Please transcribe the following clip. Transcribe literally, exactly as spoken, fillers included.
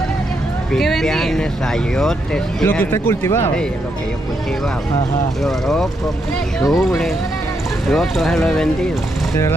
¿Qué vendía? Pipianes, ayotes. Lo que usted cultivaba. Sí, lo que yo cultivaba. Ajá. Loroco, chubles, yo todo se lo he vendido. ¿De verdad?